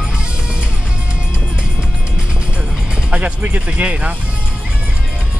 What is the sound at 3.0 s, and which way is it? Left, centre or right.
Music, right.